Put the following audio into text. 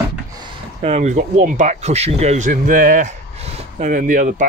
And we've got one back cushion goes in there, and then the other back